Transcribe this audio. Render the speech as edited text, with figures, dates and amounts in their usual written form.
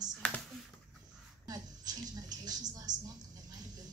Say anything? I changed medications last month and it might have been.